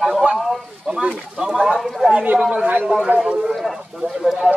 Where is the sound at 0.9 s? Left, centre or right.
Right.